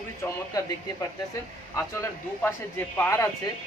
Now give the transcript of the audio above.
খুবই চমৎকার দেখতে পারতেছেন। আঁচলের দুপাশে যে পাড় আছে,